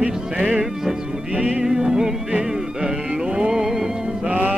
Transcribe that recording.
Mich selbst zu dir und will belohnt sein.